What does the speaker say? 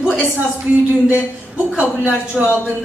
Bu esas büyüdüğünde, bu kabuller çoğaldığında.